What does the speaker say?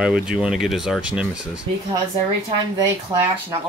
Why would you want to get his arch nemesis? Because every time they clash, not